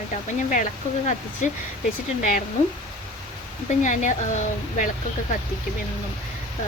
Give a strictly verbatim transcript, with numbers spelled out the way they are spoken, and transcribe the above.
കേട്ടോ. അപ്പം ഞാൻ വിളക്കൊക്കെ കത്തിച്ച് വെച്ചിട്ടുണ്ടായിരുന്നു. അപ്പം ഞാൻ വിളക്കൊക്കെ കത്തിക്കും എന്നും.